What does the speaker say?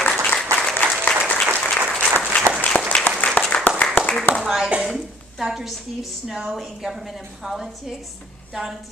We're delighted. Dr. Steve Snow in Government and Politics, Donna.